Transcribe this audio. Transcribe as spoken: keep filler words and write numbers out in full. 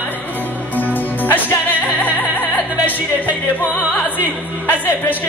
اشکره بشیر تیر بازی از پیش.